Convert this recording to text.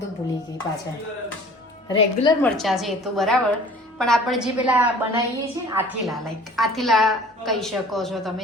તો ભૂલી ગઈ પાછા. રેગ્યુલર મરચાં છે એ તો બરાબર, પણ આપણે જે પેલા બનાવીએ છીએ આથેલા, લાઈક આથેલા કહી શકો છો તમે.